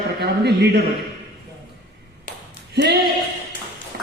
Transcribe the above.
प्रकारामध्ये लीडर होते. हे.